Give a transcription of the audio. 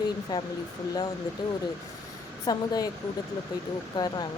Family ஃபுல்லாக வந்துட்டு ஒரு சமுதாய கூடத்தில் போயிட்டு உட்கார்றாங்க.